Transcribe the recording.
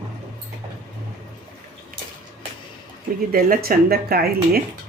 ಈಗ ಇದೆಲ್ಲ ಚೆಂದ ಕಾಯಲಿ.